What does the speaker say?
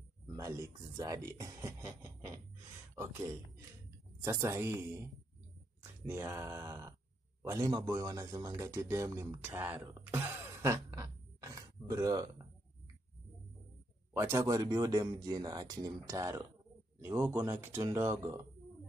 Malik Zadi. Okay, sasa hii ni ya wale maboy wanasemanga ati dem ni mtaro. Bro, wacha kuharibia dem jina ati ni mtaro. Ni wewe uko na kitu ndogo.